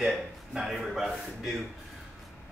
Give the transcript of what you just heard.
That not everybody could do.